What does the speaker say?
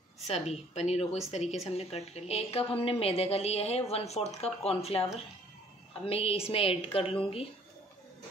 सभी पनीरों को इस तरीके से हमने कट कर लिया। 1 कप हमने मैदे का लिया है, 1/4 कप कॉर्नफ्लावर। अब मैं ये इसमें ऐड कर लूँगी।